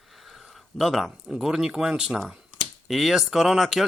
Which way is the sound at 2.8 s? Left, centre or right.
Centre.